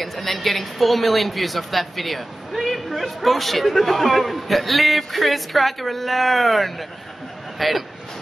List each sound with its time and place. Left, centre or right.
0.0 s a man's voice: centre